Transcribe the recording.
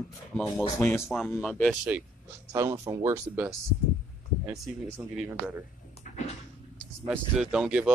I'm my most leanest form, in my best shape. So I went from worst to best. And it's going to get even better. This message is don't give up.